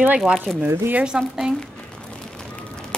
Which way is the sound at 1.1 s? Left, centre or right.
Centre.